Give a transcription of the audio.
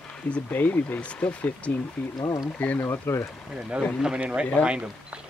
He's a baby, but he's still 15 feet long. Tiene otro, mira. Another one coming in right behind him.